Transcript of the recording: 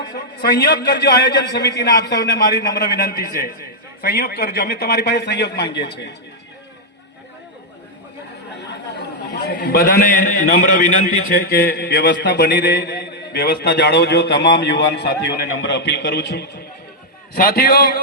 સહયોગ કરજો. આયોજન સમિતિના આપ સૌને મારી નમ્ર વિનંતી છે, સહયોગ કરજો. અમે તમારી પાસે સહયોગ માંગીએ છીએ. બધાને નમ્ર વિનંતી છે કે વ્યવસ્થા બની રહે, વ્યવસ્થા જાળવજો. તમામ યુવાન સાથીઓને નમ્ર અપીલ કરું છું. સાથીઓ.